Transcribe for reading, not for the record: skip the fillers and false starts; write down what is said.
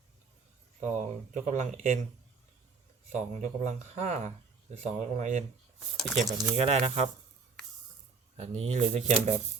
2ยกกำลัง n 2ยกกำลัง5หรือ2ยกกำลัง n จะเขียนแบบนี้ก็ได้นะครับ แบบนี้หรือจะเขียนแบบ